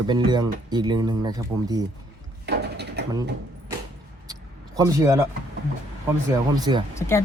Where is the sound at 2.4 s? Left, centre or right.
Right.